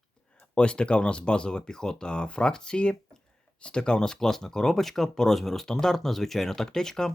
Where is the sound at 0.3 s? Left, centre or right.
Left.